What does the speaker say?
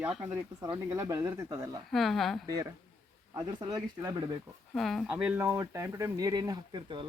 ಯಾಕಂದ್ರೆ ಈಗ ಸರೌಂಡಿಂಗ್ ಎಲ್ಲ ಬೆಳೆದಿರ್ತೈತೆ ಅದೆಲ್ಲ. ಹಾಂ ಹಾಂ ಬೇರೆ ಅದ್ರ ಸಲುವಾಗಿ ಇಷ್ಟೆಲ್ಲ ಬಿಡಬೇಕು. ಆಮೇಲೆ ನಾವು time to time ನೀರು ಏನು ಹಾಕ್ತಿರ್ತೀವಲ್ಲ.